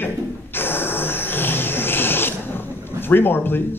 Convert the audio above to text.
Three more, please.